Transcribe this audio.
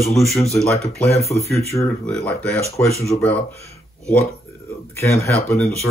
Resolutions. They like to plan for the future. They like to ask questions about what can happen in the